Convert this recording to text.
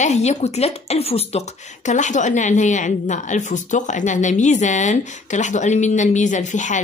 هي كتلة الفستق؟ كنلاحظوا ان هنايا عندنا الفستق، عندنا هنا ميزان، كنلاحظوا ان من الميزان في حالة.